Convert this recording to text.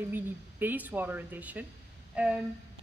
Mini Bayswater Edition.